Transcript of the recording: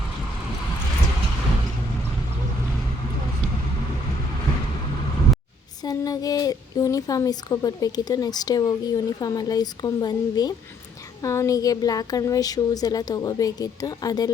ಸಣ್ಣಗೆ uniform ಇಸ್ಕೊಬರ್ಬೇಕಿತ್ತು. Next day ಹೋಗಿ uniform ಎಲ್ಲ ಇಸ್ಕೊಂಬಂದ್ವಿ. ಅವನಿಗೆ black and white shoes ಎಲ್ಲ ತೊಗೋಬೇಕಿತ್ತು, ಅದೆಲ್ಲ.